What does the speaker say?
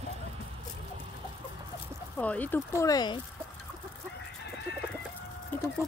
Ib tug puj le. Ib tug puj.